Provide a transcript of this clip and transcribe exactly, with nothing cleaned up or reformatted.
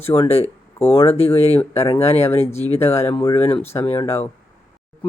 കൊണ്ട് കോടതി കയറി ഇറങ്ങാനേ അവന് ജീവിതകാലം മുഴുവനും സമയമുണ്ടാവൂ.